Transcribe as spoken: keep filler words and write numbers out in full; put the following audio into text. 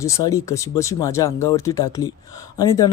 साडी कशीबशी माझ्या अंगावरती टाकली आणि त्यांना.